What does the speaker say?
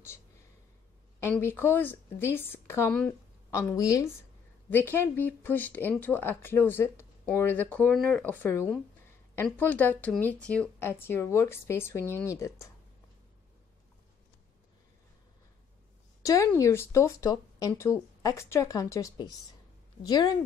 And because these come on wheels, they can be pushed into a closet or the corner of a room and pulled out to meet you at your workspace when you need it. Turn your stovetop into extra counter space. During